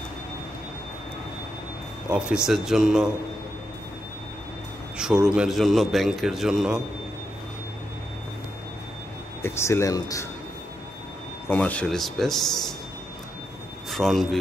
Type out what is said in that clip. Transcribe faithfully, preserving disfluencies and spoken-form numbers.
অফিসের জন্য, শোরুমের জন্য, ব্যাংকের জন্য excellent commercial space. Front view.